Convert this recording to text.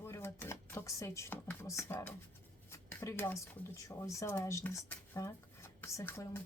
Створювати токсичну атмосферу, прив'язку до чогось, залежність, так, психоемоційну.